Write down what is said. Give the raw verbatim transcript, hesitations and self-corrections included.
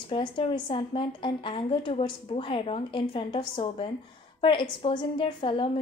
Expressed their resentment and anger towards Bu Hairong in front of Sobin for exposing their fellow.